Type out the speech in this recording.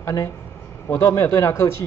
按呢，我都没有对他客气。